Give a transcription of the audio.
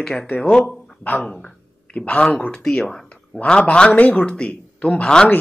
कहते हो भंग, कि भांग घुटती है वहां। तो वहां भांग नहीं घुटती, तुम भांग।